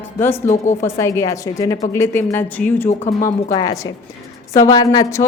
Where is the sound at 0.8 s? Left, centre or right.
Centre.